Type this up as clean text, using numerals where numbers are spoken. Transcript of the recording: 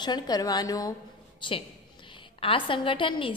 કરવાનો છે. આ સંગઠનની